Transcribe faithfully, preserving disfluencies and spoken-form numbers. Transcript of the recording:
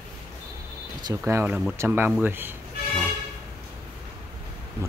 Chiều cao là một trăm ba mươi.